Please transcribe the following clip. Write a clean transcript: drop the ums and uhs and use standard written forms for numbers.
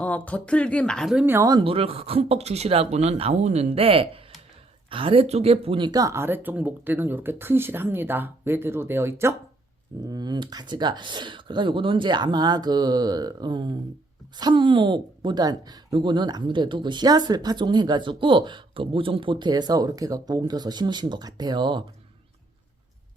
겉흙이 마르면 물을 흠뻑 주시라고는 나오는데 아래쪽에 보니까 아래쪽 목대는 이렇게 튼실합니다. 외대로 되어 있죠? 가지가. 그러니까 요거는 이제 아마 삽목보단 요거는 아무래도 그 씨앗을 파종해가지고 그 모종 포트에서 이렇게 갖고 옮겨서 심으신 것 같아요.